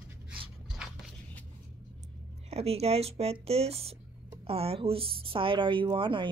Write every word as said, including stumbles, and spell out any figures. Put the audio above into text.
Have you guys read this? Uh, whose side are you on? Are you